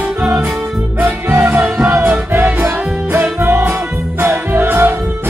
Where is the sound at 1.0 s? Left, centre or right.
Right.